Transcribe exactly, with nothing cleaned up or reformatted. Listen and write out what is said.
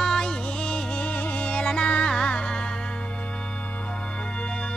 ยละนา